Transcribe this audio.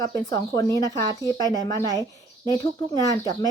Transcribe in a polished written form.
ก็เป็นสองคนนี้นะคะที่ไปไหนมาไหนในทุกๆงานกับแม่